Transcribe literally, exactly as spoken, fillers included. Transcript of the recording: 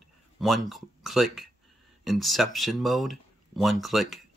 One click inception mode, one click.